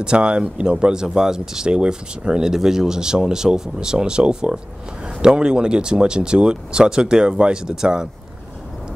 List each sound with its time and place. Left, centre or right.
0.0 s speech: centre